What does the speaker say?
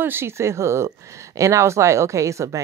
She said hub. And I was like, okay, it's a bank.